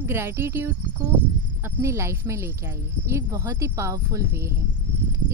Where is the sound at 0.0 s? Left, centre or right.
Right.